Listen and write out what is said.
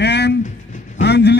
And Anjali.